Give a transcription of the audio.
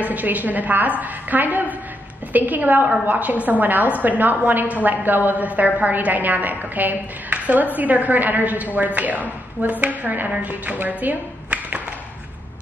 Situation in the past, kind of thinking about or watching someone else, but not wanting to let go of the third party dynamic, okay? So let's see their current energy towards you. What's their current energy towards you?